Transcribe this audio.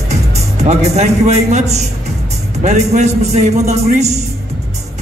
Okay, thank you very much. May I request Mr. Hemant Angrish?